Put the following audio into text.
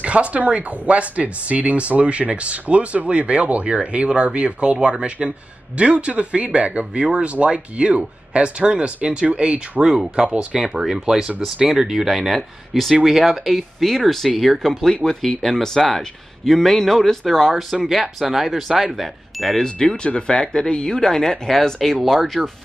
Custom requested seating solution exclusively available here at Haylett RV of Coldwater, Michigan, due to the feedback of viewers like you, has turned this into a true couples camper in place of the standard U-dinette. You see, we have a theater seat here complete with heat and massage. You may notice there are some gaps on either side of that. That is due to the fact that a U-dinette has a larger